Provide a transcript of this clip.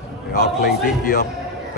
They are playing deep here.